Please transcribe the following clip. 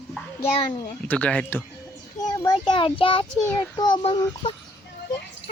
ગાવાનું. તો ગાય તો. એ બધા જાચી તો બંકો.